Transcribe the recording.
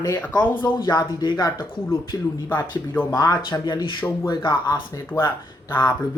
နဲ့အကောင်းဆုံးရာသီတွေကတစ်ခုလို့ဖြစ်လုနီးပါးဖြစ်ပြီးတော့မှ Champion League ရှုံးပွဲက Arsenal အတွက်ဒါဘယ်လို